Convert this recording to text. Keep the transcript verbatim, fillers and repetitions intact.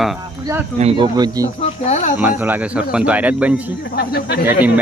એમ ગોબરોજી, મને તો લાગે સરપંચ તો આર્યા જ બનશે. બેટિંગ.